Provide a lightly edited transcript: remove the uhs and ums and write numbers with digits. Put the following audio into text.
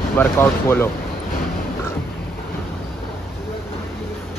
Workout follow.